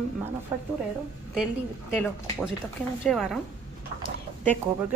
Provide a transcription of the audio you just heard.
Manufacturero de los cuponcitos que nos llevaron de CoverGirl.